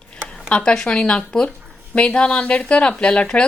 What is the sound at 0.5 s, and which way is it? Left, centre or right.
A woman's voice, centre.